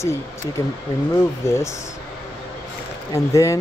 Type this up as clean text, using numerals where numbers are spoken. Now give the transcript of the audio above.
Seat. So you can remove this, and then